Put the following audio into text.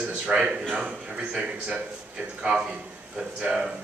Business, right? You know, everything except get the coffee. But.